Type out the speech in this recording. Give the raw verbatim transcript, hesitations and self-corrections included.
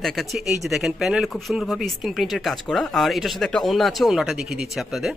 দেখাচ্ছি, এই যে দেখেন প্যানেলে খুব সুন্দরভাবে স্ক্রিন প্রিন্টের কাজ করা। আর এটার সাথে একটা ওড়না আছে, ওড়নাটা দেখিয়ে দিচ্ছি আপনাদের।